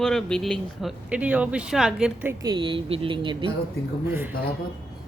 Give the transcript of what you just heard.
বড় বিল্ডিং, এটি অবশ্য আগের থেকেই এই বিল্ডিং এটি। তিন কোম্পানি তালাপাত।